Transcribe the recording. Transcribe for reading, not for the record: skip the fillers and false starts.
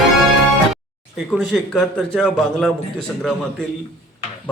1971च्या Bangla मुक्तीसंग्रामातील.